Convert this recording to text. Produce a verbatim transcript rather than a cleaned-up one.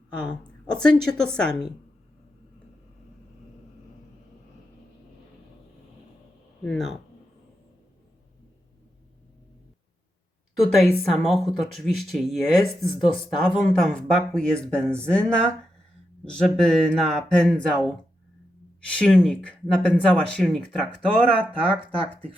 O, ocencie to sami. No. Tutaj samochód oczywiście jest z dostawą, tam w baku jest benzyna, żeby napędzał silnik, napędzała silnik traktora, tak, tak, tych